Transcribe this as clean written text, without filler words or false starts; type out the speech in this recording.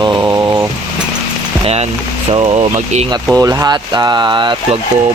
So, ayan. So, mag-ingat po lahat at huwag po.